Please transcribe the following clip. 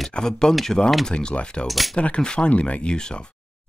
I've a bunch of arm things left over that I can finally make use of.